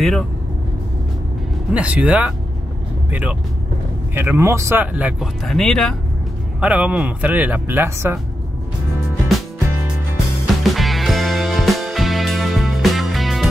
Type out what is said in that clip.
Una ciudad, pero hermosa, la costanera. Ahora vamos a mostrarle la plaza.